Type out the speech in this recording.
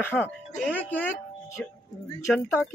हाँ, एक एक जनता की।